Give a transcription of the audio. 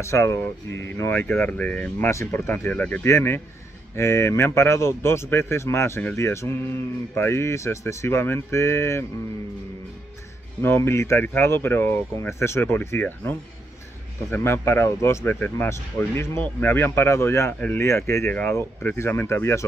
Pasado y no hay que darle más importancia de la que tiene. Me han parado dos veces más en el día. Es un país excesivamente no militarizado, pero con exceso de policía, ¿no? Entonces me han parado dos veces más hoy mismo. Me habían parado ya el día que he llegado. Precisamente había